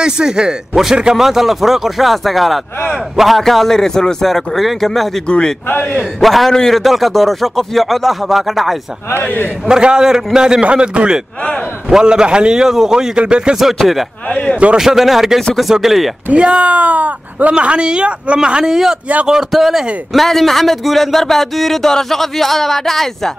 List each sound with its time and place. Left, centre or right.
0.0 s a man's voice: centre
5.7 s a man's voice: left
6.2 s a man's voice: centre
9.1 s a man's voice: left
9.7 s speech: centre
14.3 s speech: left
14.8 s a man's voice: centre
16.3 s a man's voice: right; by 23.3 s centre